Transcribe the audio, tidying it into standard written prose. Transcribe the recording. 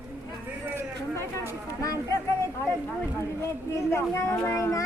మంత్రక.